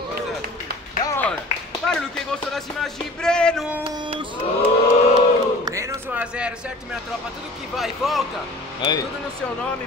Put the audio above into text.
Da hora. Barulho, quem gostou das rimas de Brenos? Brenos 1 a 0, certo, minha tropa? Tudo que vai e volta. Aí. Tudo no seu nome.